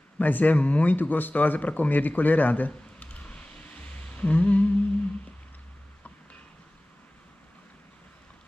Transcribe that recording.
Mas é muito gostosa para comer de colherada.